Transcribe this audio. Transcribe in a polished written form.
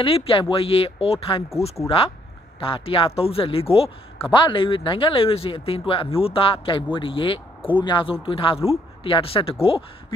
League ပြိုင်ပွဲရဲ့ all time goal scorer ဒါ134ဂိုးကမ္ဘာလက်ရွေးနိုင်ငံလက်ရွေးစင်အသင်းအတွက်အမျိုးသားပြိုင်ပွဲတွေရဲ့ဂိုးအများဆုံးသွင်းထားသလို111ဂိုး။